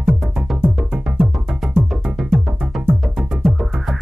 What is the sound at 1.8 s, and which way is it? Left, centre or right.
Music, centre.